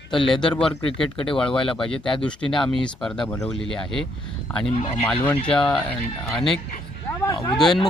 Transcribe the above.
तर leather ball क्रिकेटकडे वळवायला पाहिजे. त्या दृष्टीने आम्ही ही स्पर्धा भरवलेली आहे आणि मालवणच्या अनेक उदयोन्मुख.